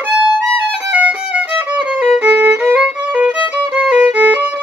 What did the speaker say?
(no speech)